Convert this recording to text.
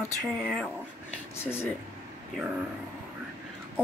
I'll turn it off. This is it. Your.